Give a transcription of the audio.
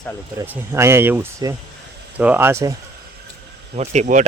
ચાલુ કરે છે. અહીંયા એવું જ છે. તો આ છે મોટી બોટ.